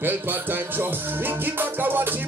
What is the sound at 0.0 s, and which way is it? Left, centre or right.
Music, right.